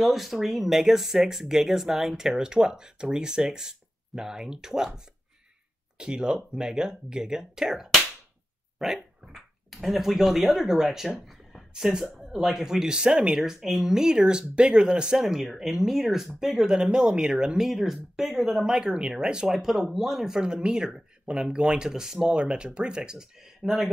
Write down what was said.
Kilos 3, megas 6, gigas 9, teras 12. 3, 6, 9, 12. Kilo, mega, giga, tera. Right? And if we go the other direction, since like if we do centimeters, a meter's bigger than a centimeter, a meter's bigger than a millimeter, a meter's bigger than a micrometer, right? So I put a 1 in front of the meter when I'm going to the smaller metric prefixes. And then I go